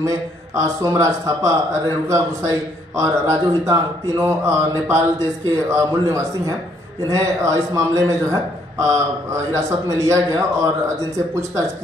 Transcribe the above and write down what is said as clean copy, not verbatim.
में सोमराज थापा, रेणुका गुसाई और राजू हितांग तीनों नेपाल देश के मूल निवासी हैं। इन्हें इस मामले में जो है हिरासत में लिया गया और जिनसे पूछताछ की।